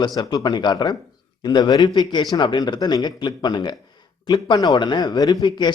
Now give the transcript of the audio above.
Circle பண்ணி காட்டுறேன். இந்த வெரிஃபிகேஷன் அப்படின்றத நீங்கள் கிளிக் பண்ணுங்கள். கிளிக் பண்ண உடனே வெரிஃபிகேஷன்.